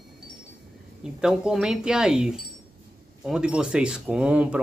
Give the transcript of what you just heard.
Então comente aí onde vocês compram.